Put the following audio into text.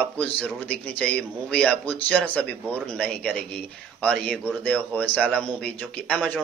आपको जरूर देखनी चाहिए। मूवी आपको जरा सा भी बोर नहीं करेगी। और ये गुरुदेव होयसाला मूवी जो कि अमेज़न।